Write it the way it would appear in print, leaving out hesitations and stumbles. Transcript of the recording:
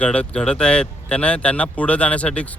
घडत आहेत, त्यांना त्यांना पुढं जाण्यासाठी.